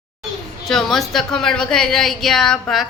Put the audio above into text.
જો મસ્ત ખમણ વઘારાઈ ગયા. ભાત.